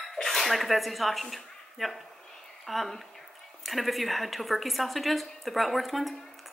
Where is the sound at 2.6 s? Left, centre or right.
Centre.